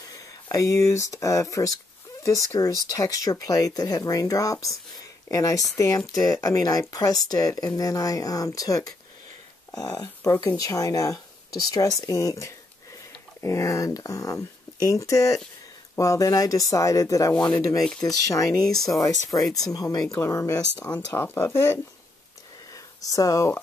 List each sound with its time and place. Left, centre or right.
0.0 s speech: left
18.6 s speech: centre
18.9 s speech: left
20.2 s speech: left
22.7 s a sound: left